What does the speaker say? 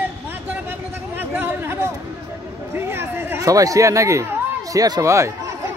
সবাই শেয়ার নাকি? শেয়ার সবাই।